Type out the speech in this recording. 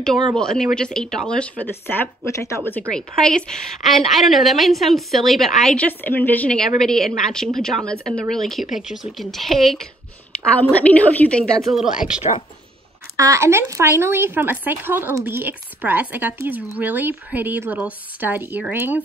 Adorable, and they were just $8 for the set, which I thought was a great price. And I don't know, that might sound silly, but I just am envisioning everybody in matching pajamas and the really cute pictures we can take. Let me know if you think that's a little extra. And then finally, from a site called AliExpress, I got these really pretty little stud earrings.